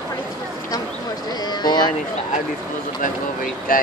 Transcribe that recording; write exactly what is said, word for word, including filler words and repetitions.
פה אני חייב לתפוס אותם כמו באיטליה.